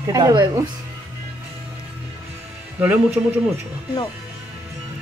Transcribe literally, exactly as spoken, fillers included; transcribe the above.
Ahí ¿Qué tal? Lo vemos. ¿Dolió mucho, mucho, mucho? No.